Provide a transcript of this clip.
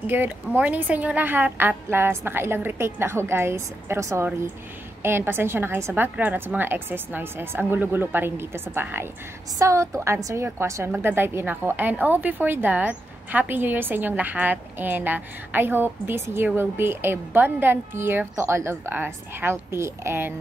Good morning sa inyong lahat. At last, nakailang retake na ako, guys. Pero sorry. And pasensya na kayo sa background at sa mga excess noises. Ang gulo-gulo pa rin dito sa bahay. So, to answer your question, magda-dive in ako. And oh, before that, Happy New Year sa inyong lahat. And I hope this year will be a abundant year to all of us. Healthy and